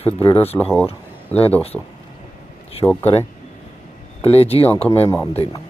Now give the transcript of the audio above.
Breeders Lahore. ले दोस्तों, शौक करें। कलेजी आंखों में इमामदीन।